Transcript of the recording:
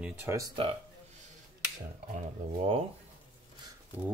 New toaster. Turn it on at the wall.